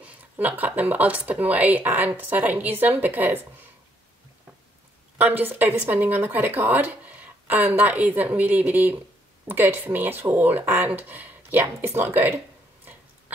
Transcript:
Not cut them, but I'll just put them away, and so I don't use them because I'm just overspending on the credit card, and that isn't really, really good for me at all. And yeah, it's not good.